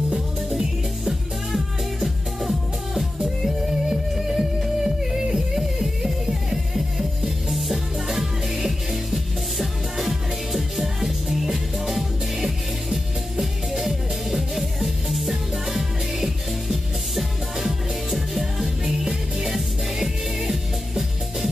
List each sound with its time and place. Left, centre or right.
0.1 s music: centre